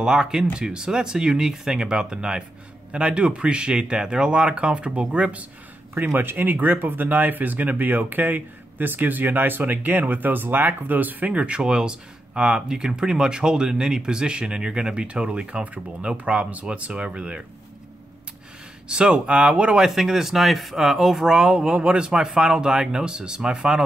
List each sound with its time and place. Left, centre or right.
0.0 s speech: centre; by 5.5 s right
6.0 s speech: right; by 17.5 s centre
18.9 s speech: centre
19.9 s speech: centre